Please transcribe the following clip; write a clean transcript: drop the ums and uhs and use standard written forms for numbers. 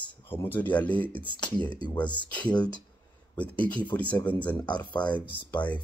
Kgomotso Diale, it's clear, it was killed with AK-47s and R5s by